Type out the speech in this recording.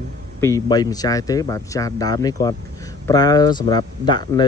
2 3ម្ចាស់ទេបាទម្ចាស់ដើមនេះគាត់ប្រើសម្រាប់ដាក់នៅ។